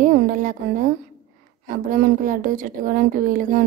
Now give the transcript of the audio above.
ఉండలు లేకుండా. అప్పుడే మనకి లడ్డు చుట్టుకోవడానికి వీలుగా.